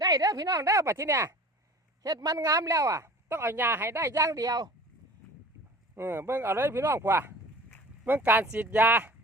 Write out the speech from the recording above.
ได้เด้อพี่น้องเด้อ บัดทีเนี่ย เฮ็ดมันงามแล้วอ่ะ ต้องเอาหญ้าให้ได้อย่างเดียว เบิ่งเอาเลยพี่น้องพวก เบิ่งการฉีดยา